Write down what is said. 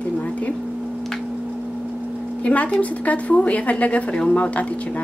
ቲማቲም ስትከትፉ የፈለገ ፍሬውን ማውጣት ይችላል።